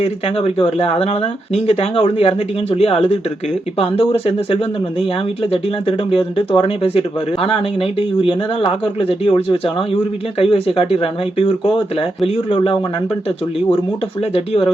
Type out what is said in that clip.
ஏறி தேங்காய் பறிக்க வரல, அதனாலதான் நீங்க தேங்காய் விழுந்து இறந்துட்டீங்கன்னு சொல்லி அழுதுட்டு இருக்கு. இப்ப அந்த ஊரை சேர்ந்த செல்வந்தன் வந்து என் வீட்டுல ஜட்டிலாம் திருட முடியாதுன்ட்டு தோரணே பேசிட்டு இருப்பாரு. ஆனா அன்னைக்கு நைட்டு இவர் என்னதான் லாக்கருக்குள்ள ஜட்டியை ஒளிச்சு வச்சாலும் இவர் வீட்லயும் கை வரிசையை காட்டிடுறாங்க. இப்ப இவர் கோவத்துல வெளியூர்ல உள்ள அவங்க நண்பன்ட்ட சொல்லி ஒரு மூட்டை ஃபுல்லா ஜட்டியை வர